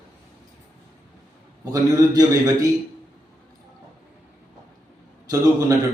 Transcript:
ఒక నిరుద్యోగ యువతి చదువుకున్నటువంటి.